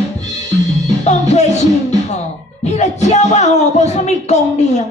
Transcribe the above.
当初是，彼个鸟仔吼，无啥物功能。